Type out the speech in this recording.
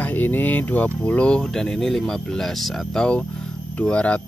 Ini 20 dan ini 15 atau 200.